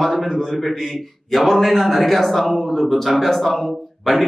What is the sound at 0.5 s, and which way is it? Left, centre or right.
A man's voice, centre.